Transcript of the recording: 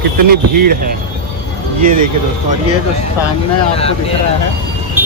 कितनी भीड़ है ये देखिए दोस्तों। और ये जो सामने आपको दिख रहा है।